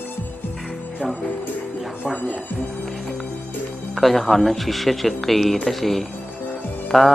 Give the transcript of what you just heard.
Koj yog hom neeg tsis siab tsis qis tab sis tab.